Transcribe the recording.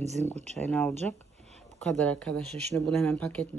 Gutschein alacak. Bu kadar arkadaşlar. Şimdi bunu hemen paketliyorum.